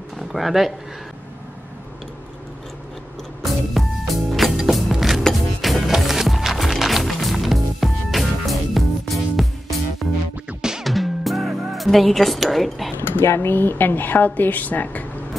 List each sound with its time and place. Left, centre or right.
0.3 s speech: centre
3.7 s music: centre
13.4 s speech: left